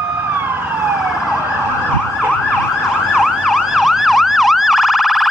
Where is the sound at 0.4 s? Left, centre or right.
Right.